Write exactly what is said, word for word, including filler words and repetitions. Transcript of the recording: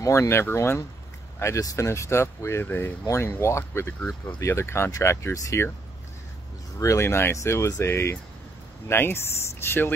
Morning, everyone. I just finished up with a morning walk with a group of the other contractors here. It was really nice. It was a nice, chilly